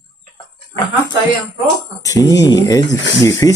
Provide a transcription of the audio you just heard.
Ajá, está bien roja. Sí, es difícil.